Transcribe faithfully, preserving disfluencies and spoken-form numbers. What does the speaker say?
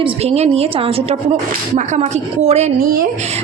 ভেঙে নিয়ে চানাচুরটা পুরো মাখামাখি করে নিয়ে।